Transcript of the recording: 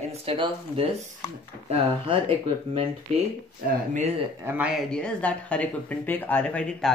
Instead of this, her equipment पे, my idea is that her equipment पे एक RFID tag.